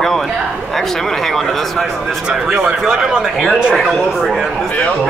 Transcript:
Going. Actually, I'm gonna hang on to this one. Yo, I feel like I'm on the air train all over again.